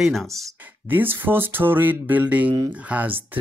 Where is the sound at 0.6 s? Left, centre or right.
Right.